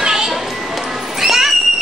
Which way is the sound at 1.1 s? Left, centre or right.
Centre.